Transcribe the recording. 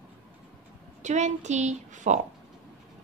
24.